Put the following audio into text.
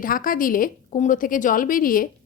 ঢাকা দিলে কুমড়ো থেকে জল বেরিয়ে।